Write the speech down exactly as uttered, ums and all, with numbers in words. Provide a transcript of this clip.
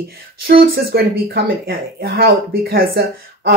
Truths is going to be coming out because uh,